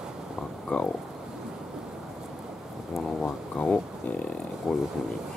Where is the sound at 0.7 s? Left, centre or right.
Left.